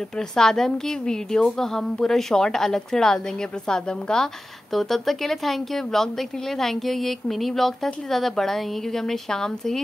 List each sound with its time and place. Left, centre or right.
0.2 s speech: centre